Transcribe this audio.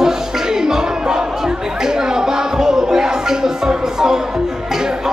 Scream on the road. They feeling I'm bipolar, way I sip a surface on. Yeah.